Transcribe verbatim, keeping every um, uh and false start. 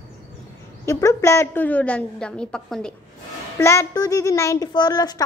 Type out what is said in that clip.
ఇప్పుడు player two చూద్దాం, ఈ పక్క ఉంది ప్లేయర్ టూది. ఇది నైంటీ ఫోర్లో.